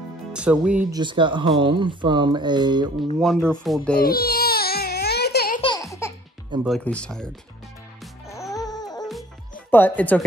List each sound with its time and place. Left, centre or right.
0.3 s speech: centre
1.0 s mantra: centre
3.2 s speech: centre
4.0 s baby cry: left
5.6 s baby laughter: centre
6.6 s speech: centre
8.0 s music: centre
9.7 s speech: centre